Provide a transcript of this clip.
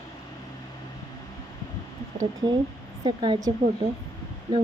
परत हे सकाळचे फोटो.